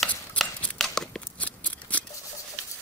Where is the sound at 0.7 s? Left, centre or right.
Centre.